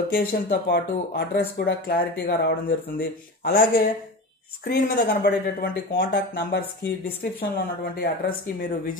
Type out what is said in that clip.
లొకేషన్తో పాటు అడ్రస్ కూడా క్లారిటీగా రావడం జరుగుతుంది. అలాగే స్క్రీన్ మీద కనబడేటటువంటి కాంటాక్ట్ నంబర్స్కి, డిస్క్రిప్షన్లో ఉన్నటువంటి అడ్రస్కి మీరు విజిట్.